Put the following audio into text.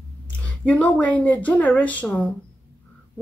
You know, we're in a generation.